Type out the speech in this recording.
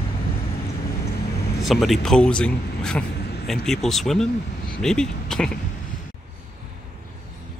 Somebody posing and people swimming, maybe?